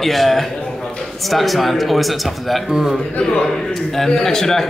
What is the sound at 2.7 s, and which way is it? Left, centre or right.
Speech, centre.